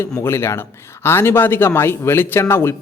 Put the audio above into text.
മുകളിലാണ്. ആനുപാതികമായി വെളിച്ചെണ്ണ.